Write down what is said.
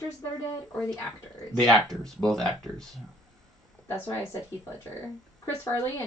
That are dead or the actors? The actors, both actors. That's why I said Heath Ledger. Chris Farley.